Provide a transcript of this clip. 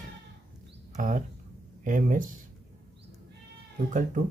RMS equal to.